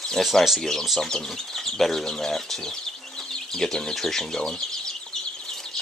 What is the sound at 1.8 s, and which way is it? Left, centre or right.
Speech, centre.